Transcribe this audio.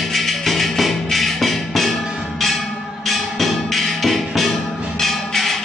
(no speech)